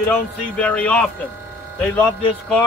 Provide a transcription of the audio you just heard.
You don't see very often. They love this car.